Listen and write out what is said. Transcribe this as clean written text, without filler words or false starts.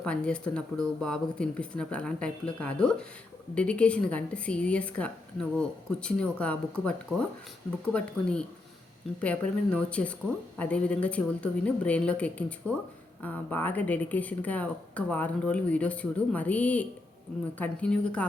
పని చేస్తున్నప్పుడు, బాబుకి తినిపిస్తున్నప్పుడు అలాంటి టైప్లో కాదు. డెడికేషన్గా అంటే సీరియస్గా నువ్వు కూర్చుని ఒక బుక్ పట్టుకో. బుక్ పట్టుకుని పేపర్ మీద నోట్ చేసుకో. అదేవిధంగా చెవులతో విను, బ్రెయిన్లోకి ఎక్కించుకో. బాగా డెడికేషన్గా ఒక్క వారం రోజులు వీడియోస్ చూడు. మరీ కంటిన్యూగా.